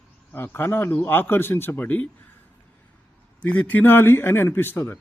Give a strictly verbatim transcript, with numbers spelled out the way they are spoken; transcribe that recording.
ఆ కణాలు ఆకర్షించబడి ఇది తినాలి అని అనిపిస్తుంది.